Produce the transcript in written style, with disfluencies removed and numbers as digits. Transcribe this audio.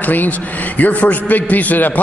Cleans. Your first big piece of that.